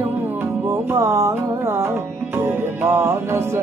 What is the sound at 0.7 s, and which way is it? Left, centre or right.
Music, right.